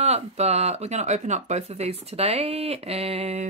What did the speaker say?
But we're going to open up both of these today and